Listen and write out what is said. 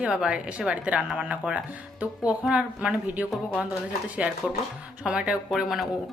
আবার এসে বাড়িতে রান্না বান্না করা। তো কখন আর মানে ভিডিও করবো, কখন তোমাদের সাথে শেয়ার করবো, সময়টা করে মানে।